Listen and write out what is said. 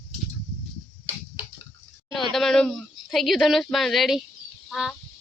લો, તમારું થઈ ગયું ધનુષ બાણ રેડી? હા.